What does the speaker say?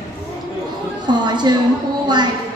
ขอเชิญผู้ไหว้